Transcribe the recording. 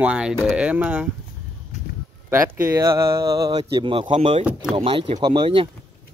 Ngoài để mà test cái chìa khóa mới, nổ máy chìa khóa mới nha.